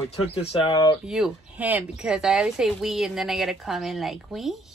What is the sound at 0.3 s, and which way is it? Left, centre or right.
Speech, centre.